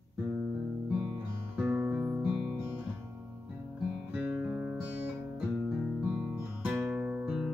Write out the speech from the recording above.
(no speech)